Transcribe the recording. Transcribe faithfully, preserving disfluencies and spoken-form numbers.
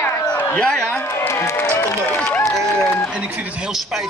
Ja, ja. Uh, en ik vind het heel spijtig.